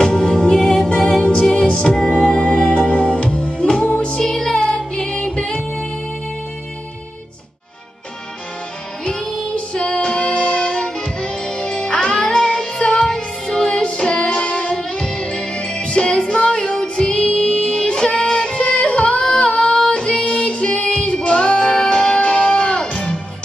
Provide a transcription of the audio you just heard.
Nie będzie źle, musi lepiej być. Wiszę, ale coś słyszę. Przez moją ciszę przechodzi czyjś głos.